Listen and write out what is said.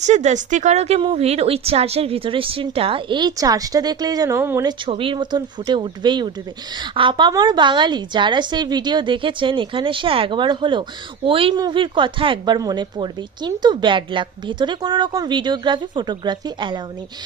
দস্তি কারোকে মুভির ওই চার্চের ভিতরের সিনটা, এই চার্চটা দেখলেই যেন মনে ছবির মতন ফুটে উঠবেই উঠবে। আপামর বাঙালি যারা সেই ভিডিও দেখেছেন, এখানে সে একবার হলেও ওই মুভির কথা একবার মনে পড়বে। কিন্তু ব্যাড লাক, ভেতরে কোনো রকম videography photography allow নেই।